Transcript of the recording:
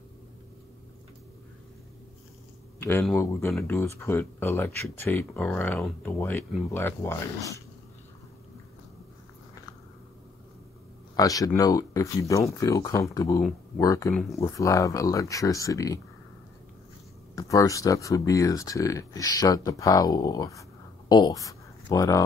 Then what we're going to do is put electric tape around the white and black wires. I should note, if you don't feel comfortable working with live electricity, the first steps would be is to shut the power off. But